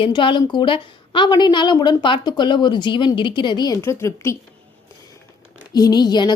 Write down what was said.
என்றாலும் கூட அவனை நலமுடன் பார்த்து கொள்ள ஒரு ஜீவன் இருக்கிறது என்ற திருப்தி. இனி.